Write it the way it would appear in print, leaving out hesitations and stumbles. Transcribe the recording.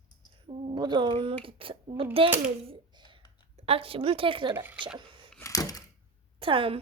Bu da olmadı. Bu değmedi. Arkadaşlar, bunu tekrar açacağım. Tamam.